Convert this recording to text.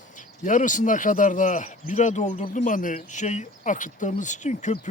Yarısına kadar da bira doldurdum, hani şey akıttığımız için köpük.